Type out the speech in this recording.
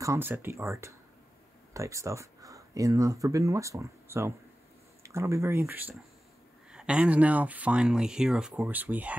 Concepty art type stuff in the Forbidden West one. So that'll be very interesting. And now, finally, here, of course, we